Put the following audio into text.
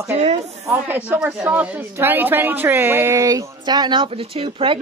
Okay, summer solstice 2023. Starting off with the two pregnant.